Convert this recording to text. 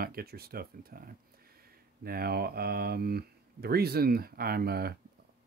Get your stuff in time. Now, the reason I'm